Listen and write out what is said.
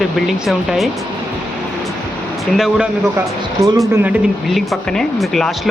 బిల్డింగ్సే ఉంటాయి. కింద కూడా మీకు ఒక స్కూల్ ఉంటుందండి. దీని బిల్డింగ్ పక్కనే మీకు లాస్ట్లో.